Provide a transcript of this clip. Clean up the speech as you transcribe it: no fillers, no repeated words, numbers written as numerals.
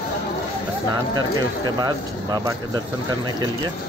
स्नान करके उसके बाद बाबा के दर्शन करने के लिए।